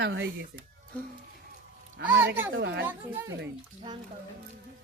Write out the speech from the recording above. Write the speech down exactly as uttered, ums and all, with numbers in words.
হয়ে গেছে, আমার তো হাত কিছু হয়নি।